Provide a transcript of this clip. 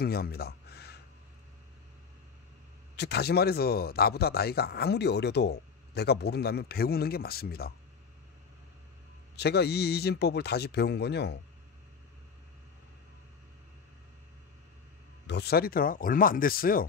중요합니다. 즉 다시 말해서 나보다 나이가 아무리 어려도 내가 모른다면 배우는 게 맞습니다. 제가 이 이진법을 다시 배운 건요, 몇 살이더라? 얼마 안 됐어요.